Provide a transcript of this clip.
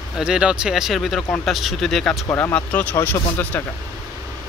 এই যে এটা হচ্ছে অ্যাশের ভিতরে কন্ট্রাস্ট সুতো দিয়ে কাজ করা, মাত্র 650 টাকা।